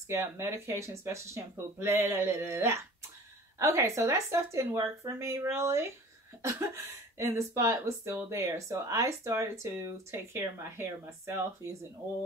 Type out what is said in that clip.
Scalp medication, special shampoo, blah, blah, blah, blah, blah. Okay, so that stuff didn't work for me really. And the spot was still there. So I started to take care of my hair myself using oil.